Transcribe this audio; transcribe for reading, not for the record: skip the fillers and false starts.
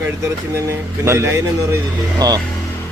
കഴുത്തിറച്ചി തന്നെ. പിന്നെ ലൈൻ എന്ന് പറയുന്നില്ലേ? ആ.